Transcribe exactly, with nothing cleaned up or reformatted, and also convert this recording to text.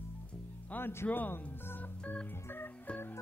On drums.